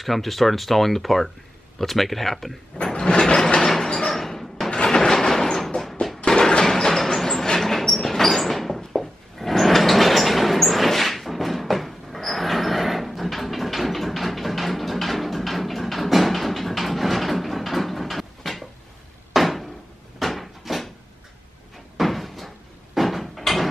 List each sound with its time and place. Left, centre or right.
0.0 s speech: centre
2.8 s sliding door: centre
4.1 s a sound: centre
4.6 s train: centre
6.2 s a sound: centre
6.6 s music: centre
19.3 s door: centre
20.2 s cupboard open or close: centre
21.9 s cupboard open or close: centre
22.9 s a sound: centre